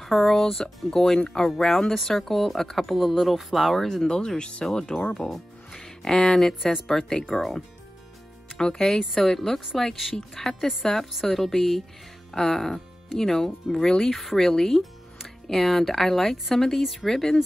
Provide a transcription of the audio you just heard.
Pearls going around the circle, a couple of little flowers, and those are so adorable. And it says birthday girl. Okay, so it looks like she cut this up so it'll be, you know, really frilly. And I like some of these ribbons.